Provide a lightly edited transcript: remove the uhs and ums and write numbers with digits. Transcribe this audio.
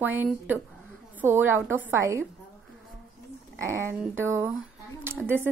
4.4 out of 5. And this